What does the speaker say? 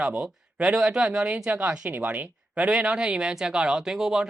ဖို့ ရန်ဒိုအတွက်မျှော်လင့်ချက်ကရှိနေပါတယ်။ရန်ဒိုရဲ့နောက်ထပ်ရည်မှန်းချက်ကတော့သွင်းဂိုးပေါင်း